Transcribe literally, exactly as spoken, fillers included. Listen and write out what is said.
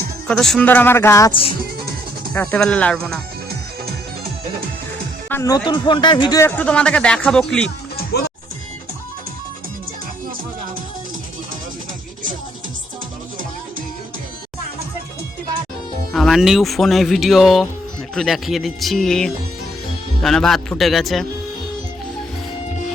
কত সুন্দর আমার গাছ, রাতেবেলা লাড়বো না। আমার নতুন ফোনটার ভিডিও একটু তোমাদেরকে দেখাবো ক্লিপ। আমার নিউ ফোনের ভিডিও একটু দেখিয়ে দিচ্ছি, কেন ভাত ফুটে গেছে।